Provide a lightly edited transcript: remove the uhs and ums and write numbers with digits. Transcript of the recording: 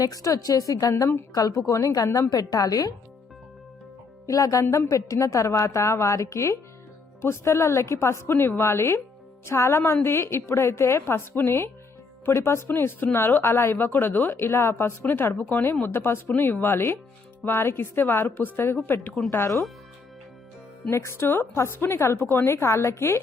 Next వచ్చేసి గంధం కలుపుకొని గంధం పెట్టాలి. ఇలా గంధం పెట్టిన తర్వాత వారికి పుస్తలకి పసుపునివ్వాలి. చాలామంది ఇప్పుడైతే పసుపుని పొడి పసుపుని ఇస్తున్నారు, అలా ఇవ్వకూడదు. ఇలా పసుపుని తడుపుకొని ముద్ద పసుపును ఇవ్వాలి. వారికి ఇస్తే వారు పుస్తకకు పెట్టుకుంటారు. నెక్స్ట్ పసుపుని కలుపుకొని కాళ్ళకి.